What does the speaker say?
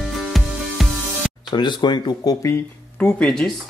So I'm just going to copy two pages.